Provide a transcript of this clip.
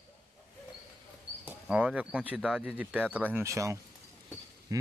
Olha a quantidade de pétalas no chão.